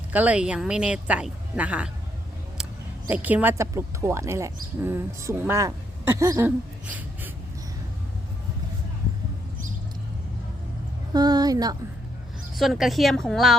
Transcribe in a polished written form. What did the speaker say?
ก็เลยยังไม่แน่ใจนะคะ แต่คิดว่าจะปลูกถั่วนี่แหละ สูงมาก เฮ้ยเนาะ ส่วนกระเทียมของเรา